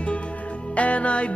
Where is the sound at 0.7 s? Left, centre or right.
Left.